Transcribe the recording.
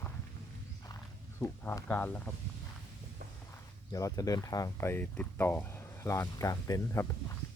สุภาการแล้วครับ เดี๋ยวเราจะเดินทางไปติดต่อลานกลางเต็นท์ครับ